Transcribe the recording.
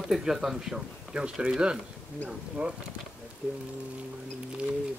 Quanto tempo já tá no chão? Tem uns 3 anos? Não. Deve ter um ano e meio.